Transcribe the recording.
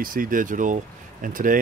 Digital, and today